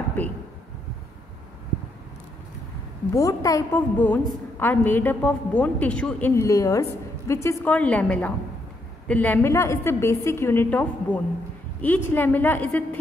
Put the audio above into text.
Carpi. Both type of bones are made up of bone tissue in layers, which is called lamella. The lamella is the basic unit of bone. Each lamella is a